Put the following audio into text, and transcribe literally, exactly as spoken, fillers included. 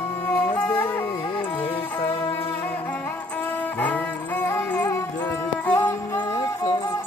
देवता। धरती में।